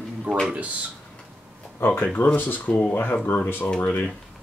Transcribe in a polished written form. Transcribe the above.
Grodus. Okay, Grodus is cool. I have Grodus already.